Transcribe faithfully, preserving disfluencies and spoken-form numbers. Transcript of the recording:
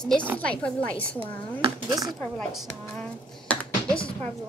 This is like probably like slime. This is probably like slime. This is probably